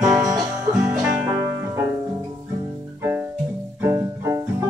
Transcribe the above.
(no speech)